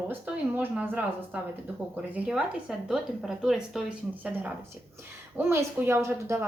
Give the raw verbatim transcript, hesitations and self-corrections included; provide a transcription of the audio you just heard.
Просто і можна зразу ставити духовку розігріватися до температури сто вісімдесят градусів. У миску я вже додала.